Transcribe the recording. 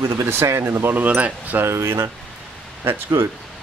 With a bit of sand in the bottom of that, so you know, that's good.